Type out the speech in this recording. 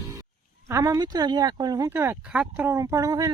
આમાં મિત્રો જે આ શું કહેવાય, ખાતર પડવું હોય.